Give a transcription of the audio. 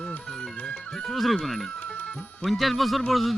150 বছর অইবো না নি? 50 বছর পর যদি